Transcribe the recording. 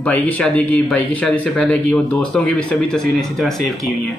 भाई की शादी की, भाई की शादी से पहले की और दोस्तों की भी सभी तस्वीरें इसी तरह सेव की हुई हैं।